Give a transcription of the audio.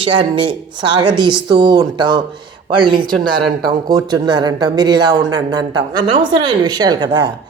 విషయాన్ని సాగదీస్తూ ఉంటాం. వాళ్ళు నిల్చున్నారంటాం, కూర్చున్నారంటాం, మీరు ఇలా ఉండండి అంటాం. అనవసరమైన విషయాలు కదా.